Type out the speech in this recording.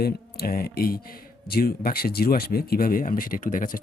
এই জিরো বাক্সের জিরো আসবে কিভাবে আমরা সেটা একটু দেখার চেষ্টা।